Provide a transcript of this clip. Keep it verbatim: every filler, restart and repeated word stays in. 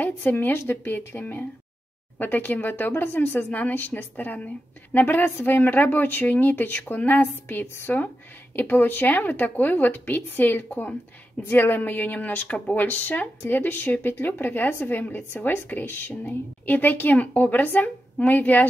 Между петлями. Вот таким вот образом с изнаночной стороны. Набрасываем рабочую ниточку на спицу и получаем вот такую вот петельку. Делаем ее немножко больше. Следующую петлю провязываем лицевой скрещенной. И таким образом мы вяжем.